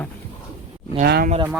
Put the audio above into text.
ને અમારા.